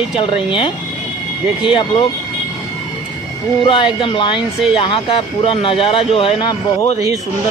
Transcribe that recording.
चल रही हैं। देखिए आप लोग पूरा एकदम लाइन से यहाँ का पूरा नज़ारा जो है ना बहुत ही सुंदर।